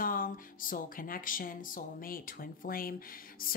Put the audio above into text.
Song, soul connection, soulmate, twin flame.